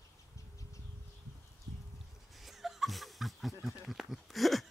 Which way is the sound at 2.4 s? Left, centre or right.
Centre.